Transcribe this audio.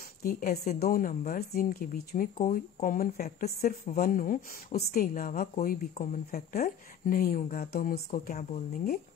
कि ऐसे दो नंबर्स जिनके बीच में कोई कॉमन फैक्टर सिर्फ 1 हो, उसके अलावा कोई भी कॉमन फैक्टर नहीं होगा, तो हम उसको क्या बोल देंगे?